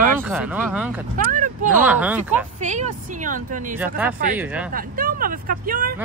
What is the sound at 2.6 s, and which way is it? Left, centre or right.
Speech, right.